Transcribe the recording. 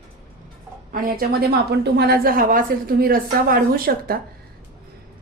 आणि याच्यामध्ये मग आपण तुम्हाला जर हवा असेल तर तुम्ही रस्सा वाढवू शकता.